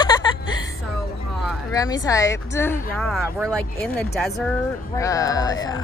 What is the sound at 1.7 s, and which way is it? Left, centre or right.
Speech, centre.